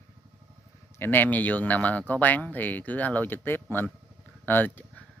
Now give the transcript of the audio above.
Anh em nhà vườn nào mà có bán thì cứ alo trực tiếp mình.